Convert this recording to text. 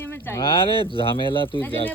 আরে ঝামেলা তুই যা।